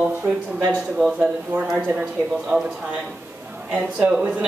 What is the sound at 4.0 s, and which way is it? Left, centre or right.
Speech, centre.